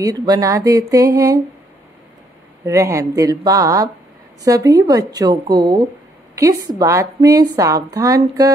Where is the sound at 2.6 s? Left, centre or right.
Centre.